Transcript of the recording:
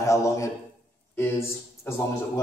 How long it is, as long as it works.